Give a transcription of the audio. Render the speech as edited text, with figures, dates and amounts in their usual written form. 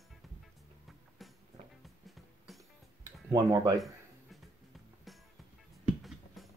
One more bite.